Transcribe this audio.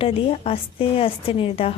দিয়ে আস্তে আস্তে নেড়ে দেওয়া।